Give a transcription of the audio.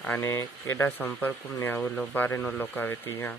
आणि केडा संपर्क ने आवलो बारे नो लोक आवे तिया।